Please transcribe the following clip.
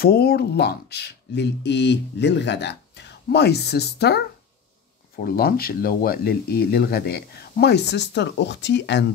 For lunch للايه؟ للغداء. My sister for lunch اللي هو للايه؟ للغداء. My sister أختي and.